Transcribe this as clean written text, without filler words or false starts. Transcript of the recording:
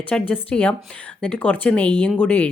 Adjust ചെയ്യാം. എന്നിട്ട് കുറച്ച് നെയ്യും കൂടി.